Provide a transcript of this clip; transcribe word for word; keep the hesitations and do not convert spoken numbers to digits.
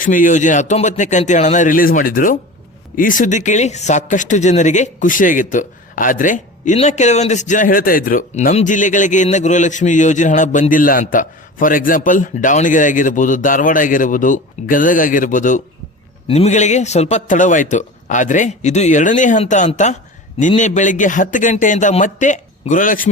ಯೋಜನೆ ಹತ್ತೊಂಬತ್ತನೇ ಕಂತಿನ ಹಣನ ರಿಲೀಸ್ ಮಾಡಿದ್ರು. ಈ ಸುದ್ದಿ ಕೇಳಿ ಸಾಕಷ್ಟು ಜನರಿಗೆ ಖುಷಿಯಾಗಿತ್ತು. ಆದ್ರೆ ಇನ್ನ ಕೆಲವೊಂದಿಷ್ಟು ಜನ ಹೇಳ್ತಾ ಇದ್ರು, ನಮ್ಮ ಜಿಲ್ಲೆಗಳಿಗೆ ಇನ್ನ ಗೃಹಲಕ್ಷ್ಮಿ ಯೋಜನೆ ಹಣ ಬಂದಿಲ್ಲ ಅಂತ. ಫಾರ್ ಎಕ್ಸಾಂಪಲ್, ದಾವಣಗೆರೆ ಆಗಿರ್ಬೋದು, ಧಾರವಾಡ ಆಗಿರ್ಬೋದು, ಗದಗ ಆಗಿರ್ಬೋದು. ನಿಮ್ಗಳಿಗೆ ಸ್ವಲ್ಪ ತಡವಾಯಿತು. ಆದ್ರೆ ಇದು ಎರಡನೇ ಹಂತ ಅಂತ ನಿನ್ನೆ ಬೆಳಗ್ಗೆ ಹತ್ತು ಗಂಟೆಯಿಂದ ಮತ್ತೆ ಗೃಹಲಕ್ಷ್ಮಿ.